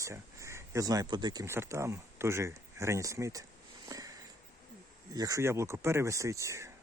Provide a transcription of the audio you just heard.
Я знаю по деяким сортам, теж Гренні Сміт. Якщо яблуко перевисить,